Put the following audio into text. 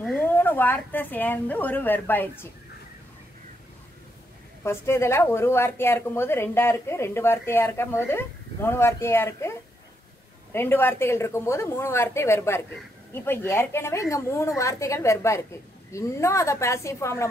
மூணு வார்த்தை சேர்ந்து ஒரு வெர்ப் ஆயிடுச்சு. ஃபர்ஸ்ட் இதில் ஒரு வார்த்தையா இருக்கும்போது ரெண்டா இருக்கு, ரெண்டு வார்த்தையா இருக்கும்போது மூணு வார்த்தையா இருக்கு, ரெண்டு வார்த்தைகள் இருக்கும்போது மூணு வார்த்தை வெர்பா இருக்கு. இப்போ ஏற்கனவே இங்க மூணு வார்த்தைகள் வெர்பா இருக்கு. இன்னும் அதை பாசிவ் ஃபார்ம்ல.